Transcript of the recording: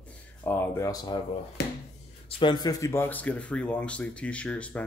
They also have a spend 50 bucks, get a free long sleeve t-shirt. Spend